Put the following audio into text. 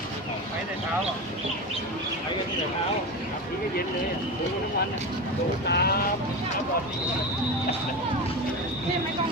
ไปแต่เช้าอ่ะ ไปกันแต่เช้าครับทีก็เย็นเลยอ่ะดูทั้งวันอ่ะดูตาบอดสี นี่ไม่ต้อง